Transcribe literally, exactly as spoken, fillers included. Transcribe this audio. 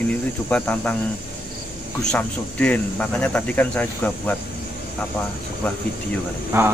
Ini tuh coba tantang Gus Samsudin. Makanya tadi kan saya juga buat apa sebuah video kan. Ah.